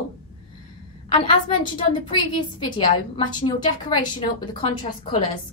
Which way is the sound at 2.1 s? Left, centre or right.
Centre.